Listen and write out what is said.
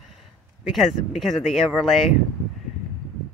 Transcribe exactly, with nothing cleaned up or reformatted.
Because, because of the overlay.